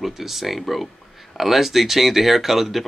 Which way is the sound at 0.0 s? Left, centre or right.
Centre.